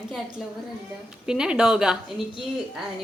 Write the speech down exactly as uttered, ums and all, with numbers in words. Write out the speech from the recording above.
കാറ്റ് ലവർ അല്ല. പിന്നെ ഡോഗാ? എനിക്ക്.